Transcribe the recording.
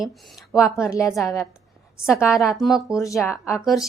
वापरल्या जाव्यात. सकारात्मक ऊर्जा आकर्षित.